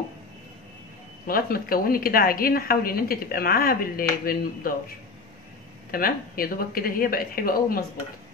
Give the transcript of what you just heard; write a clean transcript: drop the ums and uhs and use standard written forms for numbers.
لغاية ما تكوني كده عجينه. حاولي ان انت تبقى معاها بالمقدار. تمام، يا دوبك كده هي بقت حلوة قوي ومظبوطه.